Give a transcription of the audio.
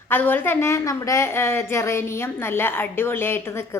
അതുപോലെ തന്നെ നമ്മുടെ ജെറേനിയം നല്ല അടിപൊളിയായിട്ട് നിൽക്കുന്നു.